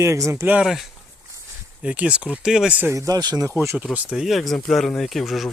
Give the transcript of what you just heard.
Є екземпляри, які скрутилися і далі не хочуть рости. Є екземпляри, на яких вже.